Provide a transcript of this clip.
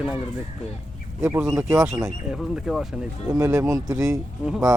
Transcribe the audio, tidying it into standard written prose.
দেখতে। এ পর্যন্ত কেউ আসে নাই? এ পর্যন্ত কেউ আসে নাই। এমএলএ, মন্ত্রী বা।